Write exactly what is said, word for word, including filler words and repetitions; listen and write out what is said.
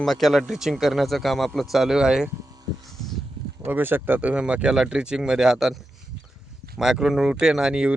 मक्याला ड्रिचिंग करण्याचं काम आपलं चालू आहे. बघू शकता तुम्ही, मक्याला ड्रिचिंगमध्ये आता मायक्रोन्यूट्रिएंट आणि युरिया.